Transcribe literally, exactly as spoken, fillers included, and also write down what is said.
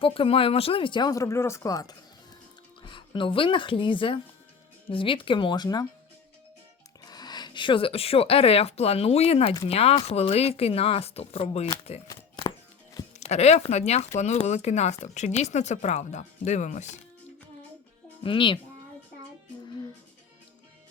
Поки маю можливість, я вам зроблю розклад. В новинах лізе, звідки можна, що, що Р Ф планує на днях великий наступ робити. Р Ф на днях планує великий наступ. Чи дійсно це правда? Дивимось. Ні.